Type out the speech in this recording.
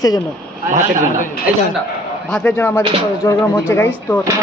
জন্য ভাতের জন্য। আচ্ছা, ভাতের জন্য আমাদের জল গরম হচ্ছে গাইস। তো।